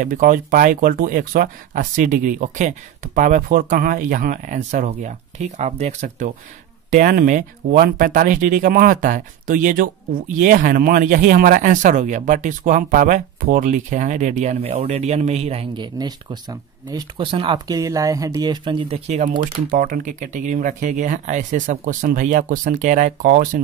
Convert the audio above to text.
Because pi equal to 180 degree. Okay, तो pi by 4 कहाँ है, यहाँ आंसर हो गया। ठीक, आप देख सकते हो टेन में 145 डिग्री का मान होता है, तो ये जो ये है ना मान, यही हमारा आंसर हो गया, बट इसको हम पाई बाय 4 लिखे हैं रेडियन में, और रेडियन में ही रहेंगे। नेक्स्ट क्वेश्चन आपके लिए लाए हैं डियर स्टूडेंट जी, देखिएगा मोस्ट इंपॉर्टेंट के कैटेगरी में रखे गए हैं ऐसे सब क्वेश्चन। भैया क्वेश्चन कह रहा है कॉस।